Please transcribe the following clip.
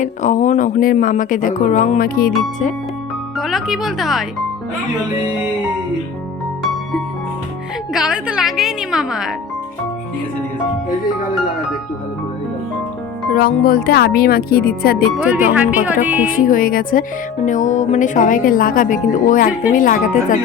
অহনের মামাকে দেখো রং মাখিয়ে দিচ্ছে। বলো কি বলতে হয়? গালে তো লাগেইনি মামার। ঠিক আছে, ঠিক আছে। এই যে এই গালে লাগাই দে একটু ভালো করে, এই গালে। রং বলতে আবির মাখিয়ে দিচ্ছে। আর দেখছো তো অহন বলবি, happy Holi। কতটা খুশি হয়ে গেছে, মানে ও মানে সবাইকে লাগাবে কিন্তু ও একদমই লাগাতে চাচ্ছে।